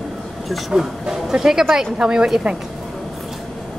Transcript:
Just sweet. So take a bite and tell me what you think.